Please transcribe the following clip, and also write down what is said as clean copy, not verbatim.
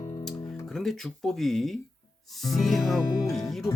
그런데 주법이 C하고 E로